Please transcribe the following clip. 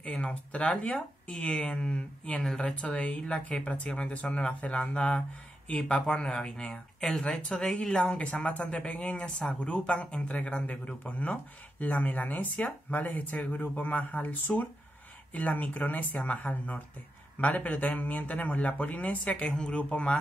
En Australia y en el resto de islas, que prácticamente son Nueva Zelanda y Papua Nueva Guinea. El resto de islas, aunque sean bastante pequeñas, se agrupan en tres grandes grupos, ¿no? La Melanesia, ¿vale? Es este grupo más al sur, y la Micronesia más al norte, ¿vale? Pero también tenemos la Polinesia, que es un grupo más